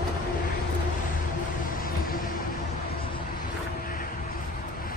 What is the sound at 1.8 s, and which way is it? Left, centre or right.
Vehicle, left.